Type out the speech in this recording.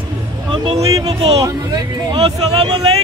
Unbelievable. Oh, salam alaikum.